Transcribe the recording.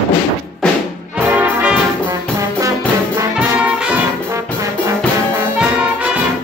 (no speech)